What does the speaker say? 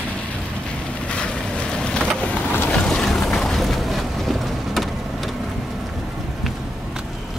(no speech)